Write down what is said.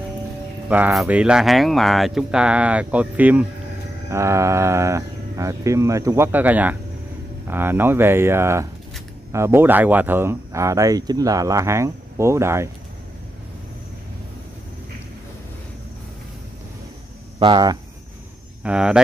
Và vị La Hán mà chúng ta coi phim phim Trung Quốc đó cả nhà, nói về Bố Đại Hòa Thượng, đây chính là La Hán Bố Đại. Và đây.